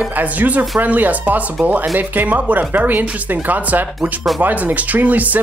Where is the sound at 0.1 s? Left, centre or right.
Right.